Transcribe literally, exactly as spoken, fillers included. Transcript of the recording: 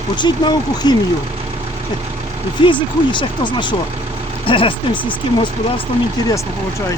Учіть науку, хімію. І фізику, і ще хто зна що. З тим сільським господарством інтересно виходить.